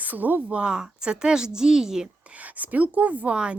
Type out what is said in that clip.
Слова – це теж дії, спілкування.